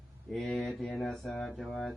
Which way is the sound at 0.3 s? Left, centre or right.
Centre.